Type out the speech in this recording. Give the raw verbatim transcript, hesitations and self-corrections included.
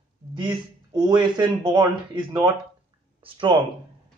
This O S N bond is not strong.